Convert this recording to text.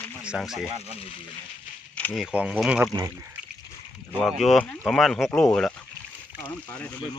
สร้างสี นี่ของผมครับนี่ บอกอยู่ประมาณ6 โลละ เอาน้ำปลาได้จะ